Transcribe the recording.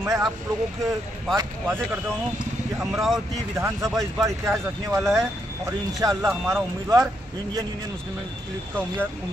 मैं आप लोगों के बात वाज़े करता हूँ कि अमरावती विधानसभा इस बार इतिहास रचने वाला है और इंशाअल्लाह हमारा उम्मीदवार इंडियन यूनियन मुस्लिम लीग का।